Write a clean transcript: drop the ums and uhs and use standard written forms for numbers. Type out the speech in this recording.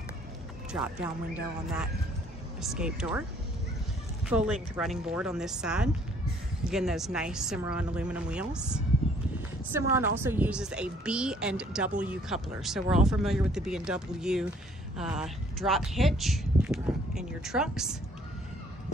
Drop down window on that escape door. Full length running board on this side. Again, those nice Cimarron aluminum wheels. Cimarron also uses a B&W coupler. So we're all familiar with the B&W drop hitch in your trucks.